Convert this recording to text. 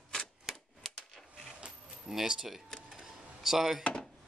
And there's two. So